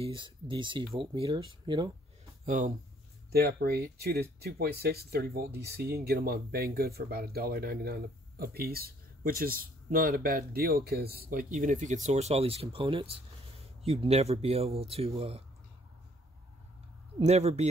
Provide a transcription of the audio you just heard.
These DC voltmeters, you know, they operate 2 to 2.6 to 30 volt DC and get them on Banggood for about $1.99 a piece, which is not a bad deal because, like, even if you could source all these components, you'd never be able to